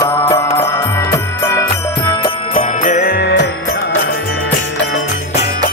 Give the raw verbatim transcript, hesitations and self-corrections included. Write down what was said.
Hare Hare.